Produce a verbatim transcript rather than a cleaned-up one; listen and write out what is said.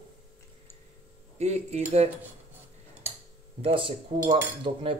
I ide da se kuva dok ne